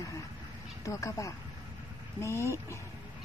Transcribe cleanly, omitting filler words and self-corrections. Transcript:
นะคะตัวกระบะ นี้